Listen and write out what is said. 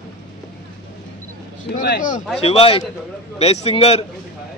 Shiv भाई, best singer.